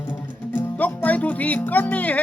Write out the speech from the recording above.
ตกไปทุกทีก็นี่